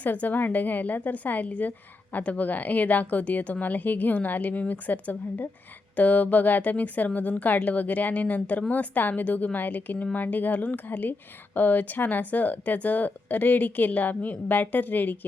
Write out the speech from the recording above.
मिक्सरचं भांडं घ्यायला. तर सायलीचं आता बघा हे दाखवते तुम्हाला, हे घेऊन आले मी मिक्सरचं भांडं. तर बघा आता मिक्सरमधून काढलं वगैरे आणि नंतर मस्त आम्ही दोघी मायलेकींनी मांडी घालून खाली छान असं त्याचं रेडी केलं आम्ही, बॅटर रेडी केलं.